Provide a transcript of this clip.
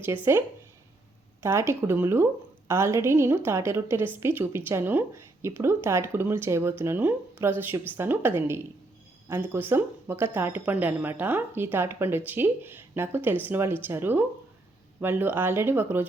చేసే తాటి కుడుములు. ఆల్రెడీ నేను తాటి రొట్టె రెసిపీ చూపించాను. ఇప్పుడు తాటి కుడుములు చేయబోతున్నాను. ప్రాసెస్ చూపిస్తాను పదండి. అందుకోసం ఒక తాటిపండు అనమాట. ఈ తాటిపండు వచ్చి నాకు తెలిసిన వాళ్ళు ఇచ్చారు. వాళ్ళు ఆల్రెడీ ఒకరోజు.